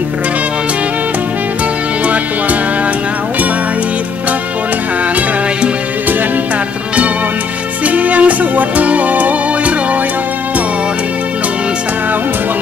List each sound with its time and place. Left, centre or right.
7.8 s music: right